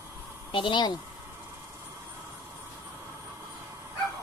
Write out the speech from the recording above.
Pwede na yun.